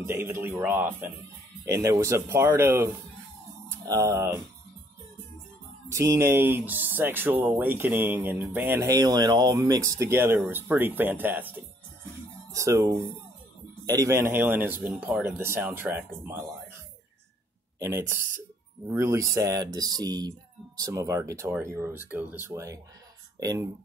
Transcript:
David Lee Roth, and there was a part of teenage sexual awakening and Van Halen all mixed together. It was pretty fantastic. So Eddie Van Halen has been part of the soundtrack of my life. And it's really sad to see some of our guitar heroes go this way. And